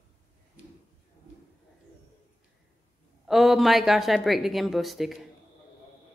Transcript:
Oh my gosh, I break the gimbal stick.